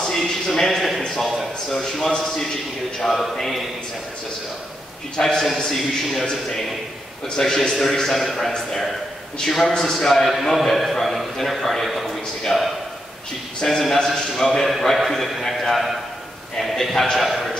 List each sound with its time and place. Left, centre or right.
0.0 s a sound: centre
2.0 s a man's voice: centre
5.2 s a man's voice: centre
7.2 s a man's voice: centre